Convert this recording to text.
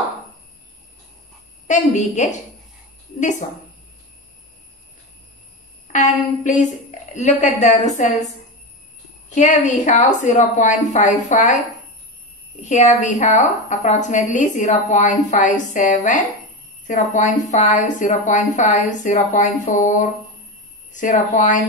Then we get this one. And please look at the results. Here we have 0.55. Here we have approximately 0.57, 0.5, 0.5, 0.4, 0.